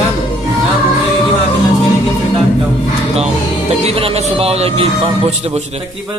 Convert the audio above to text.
यहाँ भूख लगेगी, वहाँ पे लंच करेंगे, फिर गाँव। तकरीबन हमें सुबह हो जाएगी पहुँचते पहुँचते। तकरीबन।